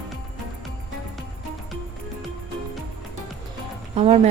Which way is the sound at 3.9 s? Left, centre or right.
Right.